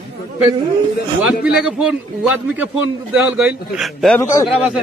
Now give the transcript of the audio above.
फिर वो आदमी लेके फोन, वो आदमी के फोन देहल गइल। ए, रुको। ओकरा बाद से।